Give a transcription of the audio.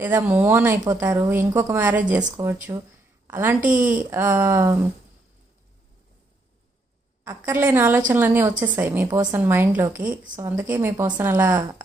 లేదా move on అయిపోతారు, ఇంకొక మ్యారేజ్ చేసుకోవచ్చు. అలాంటి అక్కర్లేని ఆలోచనలన్నీ వచ్చేసాయి మీ పర్సన్ మైండ్లోకి. సో అందుకే మీ పర్సన్ అలా.